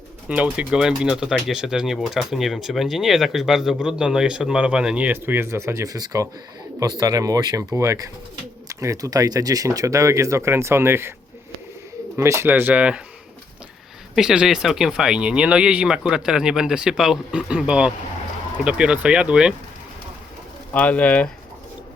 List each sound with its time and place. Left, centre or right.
0.3 s speech: centre
5.0 s speech: right
12.1 s speech: right; by 13.0 s centre
14.2 s speech: centre
20.7 s speech: left